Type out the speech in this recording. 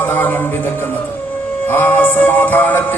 സമാധാനം വിതക്കുന്നത്. ആ സമാധാനത്തിന്.